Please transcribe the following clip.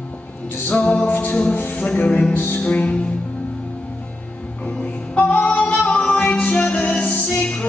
Dissolve to a flickering screen. And we all know each other's secrets.